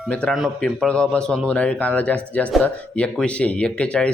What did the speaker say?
मित्रांनो, पिंपळगाव बसवंत उन्हाळी कांदा जास्तीत जास्त 2141.